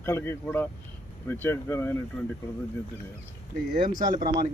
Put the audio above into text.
ఒక్కరికి కూడా ప్రత్యేకమైనటువంటి కృతజ్ఞత తెలియజేస్తాను. ఏ అంశాలు ప్రమాణిక?